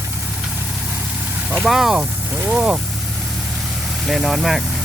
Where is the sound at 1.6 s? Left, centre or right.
Centre.